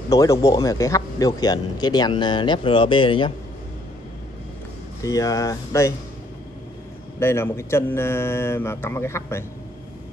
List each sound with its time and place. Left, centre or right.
0.1 s a man's voice: centre
5.0 s a man's voice: centre
7.2 s a man's voice: centre